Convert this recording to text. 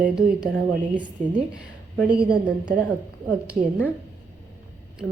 ಇದು ಈ ಥರ ಒಣಗಿಸ್ತೀನಿ. ಒಣಗಿದ ನಂತರ ಅಕ್ಕಿಯನ್ನು.